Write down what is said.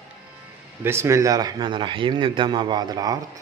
بسم الله الرحمن الرحيم. نبدأ مع بعض العرض.